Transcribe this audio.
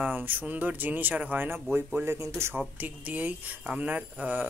সুন্দর জিনিস আর হয় না। বই পড়লে কিন্তু সব দিক দিয়েই আপনার।